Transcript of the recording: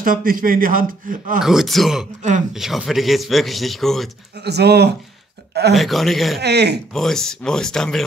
Stab nicht mehr in die Hand. Ah. Gut so. Ich hoffe, dir geht's wirklich nicht gut. So. McGonagall, Ey. Wo ist Dumbledore?